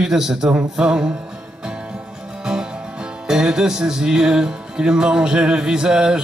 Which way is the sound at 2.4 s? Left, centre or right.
Centre.